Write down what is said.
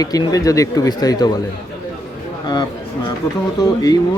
কিনবে যদি একটু বিস্তারিত বলেন। প্রথমত এই মুহূর্তে।